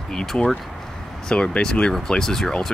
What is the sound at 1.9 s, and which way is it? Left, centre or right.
Speech, centre.